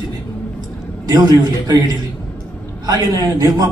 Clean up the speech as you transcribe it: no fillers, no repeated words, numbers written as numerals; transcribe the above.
ದೇವರು ಇವರಿಗೆ ಕೈ ಹಿಡೀಲಿ. ಹಾಗೆಯೇ ನಿರ್ಮಾಪಕ.